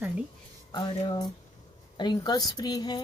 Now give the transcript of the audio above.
साड़ी और wrinkles free है।